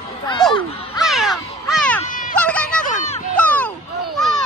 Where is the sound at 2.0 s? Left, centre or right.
Left.